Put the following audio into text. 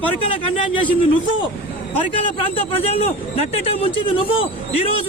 పరకాలకు అన్యాయం చేసింది నువ్వు, పరకాల ప్రాంత ప్రజలను నట్టేట ముంచింది నువ్వు. ఈ రోజు.